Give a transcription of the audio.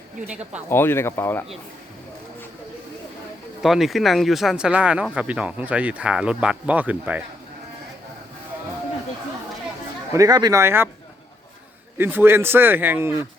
อยู่ในกระเป๋า อ๋ออยู่ในกระเป๋าละ ตอนนี้คือนางอยู่ซันซาลาเนาะครับพี่น้องสงสัยสิถ่ารถบัสบ่ขึ้นไป สวัสดีครับพี่หน่อยครับ อินฟลูเอนเซอร์แห่ง